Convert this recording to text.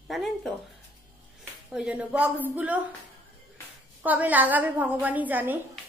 জানেন তো। ওই জন্য বক্সগুলো কবে লাগাবে ভগবানই জানে।